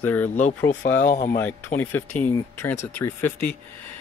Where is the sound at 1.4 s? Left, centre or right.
Centre.